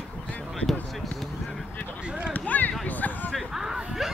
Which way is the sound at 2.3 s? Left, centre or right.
Left.